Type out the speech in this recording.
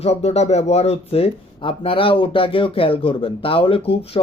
শব্দটা ব্যবহার হচ্ছে, আপনারা ওটাকেও খেয়াল করবেন, তাহলে খুব।